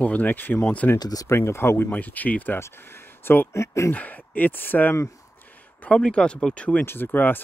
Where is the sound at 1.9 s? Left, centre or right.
Left.